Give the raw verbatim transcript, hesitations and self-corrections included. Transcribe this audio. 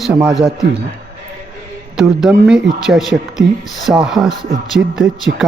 समाजातील दुर्दम्य इच्छाशक्ती, साहस, जिद्द, चिकाटी.